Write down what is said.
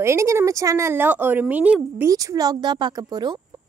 இன்றைக்கி நம்ம சேனலில் ஒரு mini beach vlog தான் பார்க்க போகிறோம்.